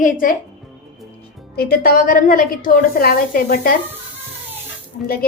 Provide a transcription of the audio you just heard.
घ्यायचंय. इथे तवा गरम झाला की थोडंसं लावायचं आहे बटर आणि लगेच.